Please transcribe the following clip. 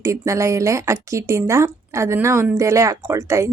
ಇಟ್ಟಿದ್ನಲ್ಲ ಎಲೆ ಅಕ್ಕಿ ಹಿಟ್ಟಿಂದ, ಅದನ್ನು ಒಂದು ಎಲೆ ಹಾಕ್ಕೊಳ್ತಾ ಇದ್ದೀನಿ.